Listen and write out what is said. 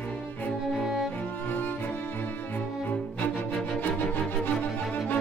(no speech)